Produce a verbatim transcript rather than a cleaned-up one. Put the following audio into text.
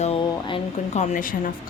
And కొన్ని combination of.